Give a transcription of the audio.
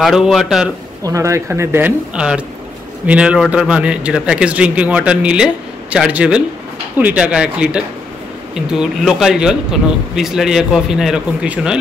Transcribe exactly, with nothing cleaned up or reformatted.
আরও ওয়াটার ওনারা এখানে দেন, আর মিনারেল ওয়াটার মানে যেটা package drinking water নিলে চার্জেবল কুড়ি টাকা এক লিটার, কিন্তু লোকাল জল, কোনো বিসলারি অ্যাকোয়াফিনা এরকম কিছু নয়।